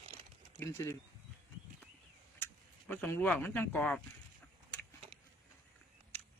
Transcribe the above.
กินสิ บ่ต้องลวก มันจั่งกรอบ